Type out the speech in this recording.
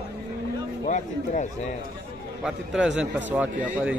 4.300. 4.300, pessoal, aqui, aparelhinho.